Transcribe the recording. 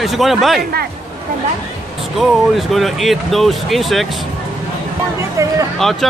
Is he gonna buy? 10 baht. 10 baht. Let's go. He's gonna eat those insects.